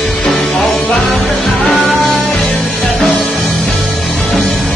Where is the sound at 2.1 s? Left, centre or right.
Centre.